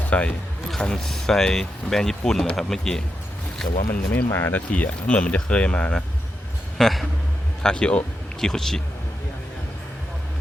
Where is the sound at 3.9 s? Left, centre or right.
Left.